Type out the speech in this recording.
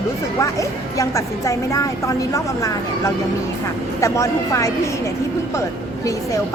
รู้สึกว่าเอ๊ะยังตัดสินใจไม่ได้ ตอนนี้รอบอำลาเนี่ยเรายังมีค่ะ แต่Born to Fly พี่เนี่ยที่เพิ่งเปิด presale.